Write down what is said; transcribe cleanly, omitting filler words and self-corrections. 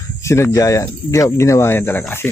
Sinadya yan. Ginawa yan talaga. Kasi